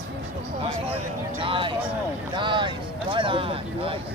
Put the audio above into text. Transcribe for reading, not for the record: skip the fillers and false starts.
Nice. Nice. Right on. Nice.